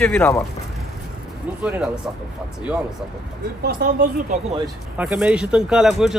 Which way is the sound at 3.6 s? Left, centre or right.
Right.